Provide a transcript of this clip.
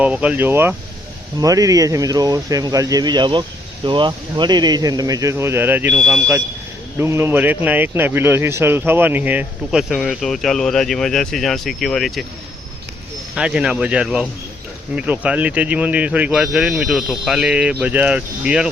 વકલ જોવા મળી રહી છે મિત્રો. સેમ કાલ જેવી જ આવક જોવા મળી રહી છે. અને તમે જોશો છો, હરાજીનું કામકાજ ડૂમ નંબર 1ના 1ના પિલરથી શરૂ થવાની છે ટૂંક જ સમય. તો ચાલો, હરાજીમાં જાસી જાણસી કેવા રહે છે આજના બજાર ભાવ. મિત્રો, કાલની તેજી મંદીની થોડીક વાત કરીએ ને મિત્રો, તો કાલે બજાર બિયારણ.